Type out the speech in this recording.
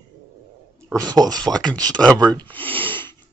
We're both fucking stubborn.